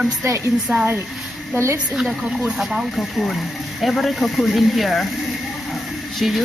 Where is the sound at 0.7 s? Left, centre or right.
Centre.